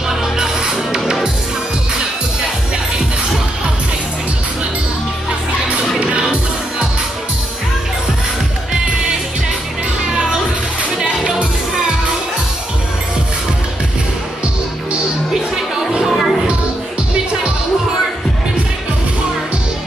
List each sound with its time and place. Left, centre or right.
0.4 s music: right
5.7 s music: right
16.1 s music: centre